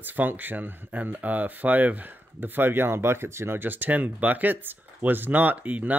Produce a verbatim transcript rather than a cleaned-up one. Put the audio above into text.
Function. And uh, five, the five gallon buckets, you know, just ten buckets was not enough.